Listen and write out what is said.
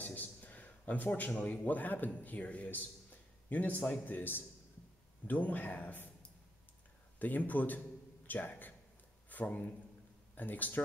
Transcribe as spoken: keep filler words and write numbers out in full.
Unfortunately, what happened here is units like this don't have the input jack from an external.